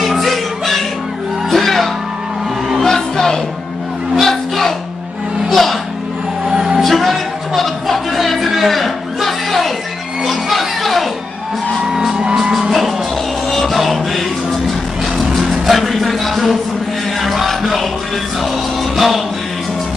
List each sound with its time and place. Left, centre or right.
0.0 s music: centre
6.4 s music: centre
6.8 s music: centre
11.9 s music: centre
12.5 s music: centre
18.9 s music: centre